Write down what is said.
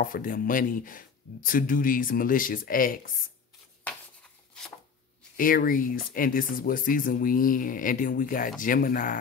Offer them money to do these malicious acts. Aries, and this is what season we in. And then we got Gemini.